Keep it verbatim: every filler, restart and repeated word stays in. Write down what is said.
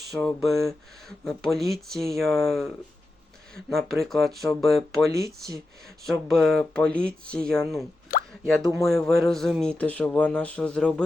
Щоб поліція, наприклад, щоб поліція, щоб поліція, ну, я думаю, ви розумієте, щоб вона що зробила.